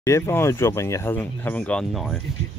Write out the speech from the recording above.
You ever on a job and you haven't got a knife?